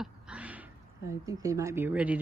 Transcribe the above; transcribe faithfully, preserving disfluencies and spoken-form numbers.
I think they might be ready to.